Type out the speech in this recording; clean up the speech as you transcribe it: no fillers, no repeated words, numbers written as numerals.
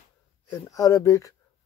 In Arabic.